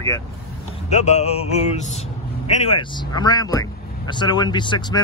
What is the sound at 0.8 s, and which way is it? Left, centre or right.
Speech, left.